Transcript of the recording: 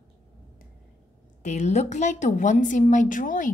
They look like the ones in my drawing.